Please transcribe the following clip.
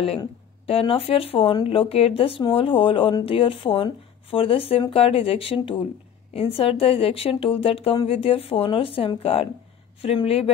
Turn off your phone, locate the small hole on your phone for the SIM card ejection tool. Insert the ejection tool that comes with your phone or SIM card firmly.